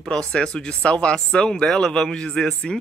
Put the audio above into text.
Processo de salvação dela, vamos dizer assim.